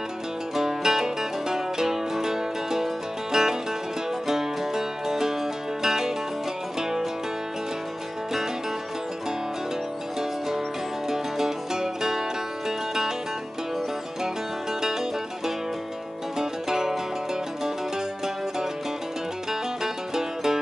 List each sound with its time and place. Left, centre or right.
0.6 s music: centre
11.1 s music: centre
16.3 s music: centre
19.8 s music: centre